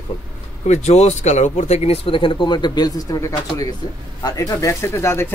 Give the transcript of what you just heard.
খুবই জোস কালার, উপর থেকে নিচ পর্যন্ত এখানে কোমর একটা বেল সিস্টেম একটা কাজ চলে গেছে। আর এটা ব্যাক সাইডে যা দেখছেন।